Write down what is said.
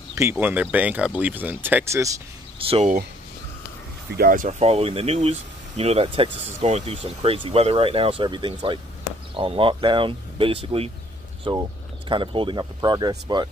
People in their bank, I believe, is in Texas. So if you guys are following the news, you know that Texas is going through some crazy weather right now. So everything's like on lockdown, basically. So it's kind of holding up the progress, but